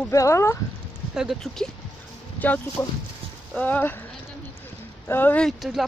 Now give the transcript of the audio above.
Ubelala. Evo ga Cuki. Ćao Cuko. Evo vidite, da.